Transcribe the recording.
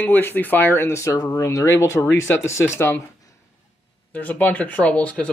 Extinguish the fire in the server room. They're able to reset the system. There's a bunch of troubles because